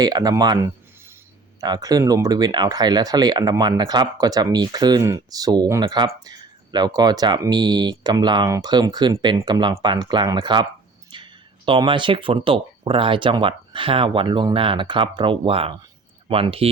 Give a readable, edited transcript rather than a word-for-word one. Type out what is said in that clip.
อันดามัน คลื่นลมบริเวณอ่าวไทยและทะเลอันดามันนะครับ ก็จะมีคลื่นสูงนะครับ แล้วก็จะมีกำลังเพิ่มขึ้นเป็นกำลังปานกลางนะครับ ต่อมาเช็คฝนตกรายจังหวัด 5 วันล่วงหน้านะครับ ระหว่าง วันที่